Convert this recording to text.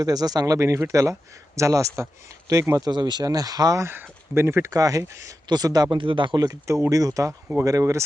त्याचा चांगला बेनिफिट त्याला झाला असता. तो एक महत्त्वाचा विषय. आणि हा बेनिफिट का आहे तो सुद्धा आपण तिथं दाखवलं की तो उडीद होता वगैरे वगैरे.